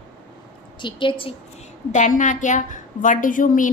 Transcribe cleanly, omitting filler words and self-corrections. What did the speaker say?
ٹھیک ہے جی۔ Then آ گیا، what do you mean?